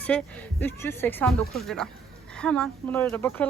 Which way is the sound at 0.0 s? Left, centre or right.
Centre.